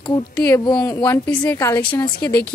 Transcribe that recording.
কুর্তি এবং ওয়ান পিসের কালেকশন আজকে দেখি।